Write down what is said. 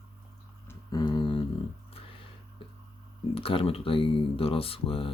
Karmię tutaj dorosłe.